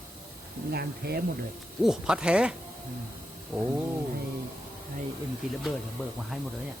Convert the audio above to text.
งานแท้หมดเลย โอ้พระแท้ โอ้ ให้เอ็มจีระเบิดเบิกมาให้หมดเลยเนี่ย